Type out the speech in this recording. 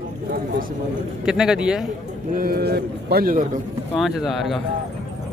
कितने का दिया है? ये 5000 का। 5000 का।